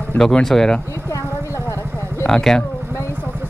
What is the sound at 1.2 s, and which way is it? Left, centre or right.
Vehicle, left.